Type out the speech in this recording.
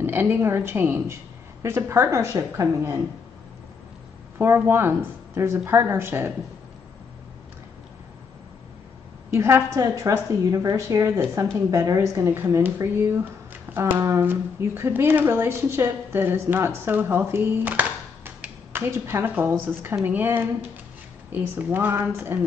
An ending or a change. There's a partnership coming in. Four of Wands. There's a partnership. You have to trust the universe here that something better is going to come in for you. You could be in a relationship that is not so healthy. Page of Pentacles is coming in. Ace of Wands and